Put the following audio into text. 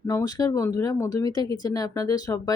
নমস্কার বন্ধুরা, মধুমিতা কিচেনে আপনাদের সবাই।